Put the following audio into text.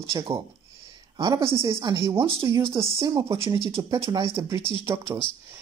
Checkup. Another person says, and he wants to use the same opportunity to patronize the British doctors.